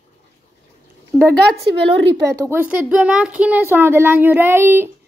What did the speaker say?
Ragazzi, ve lo ripeto, queste due macchine sono della New Ray.